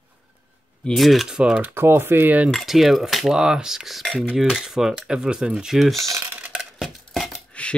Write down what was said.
Used for coffee and tea out of flasks, been used for everything, juice.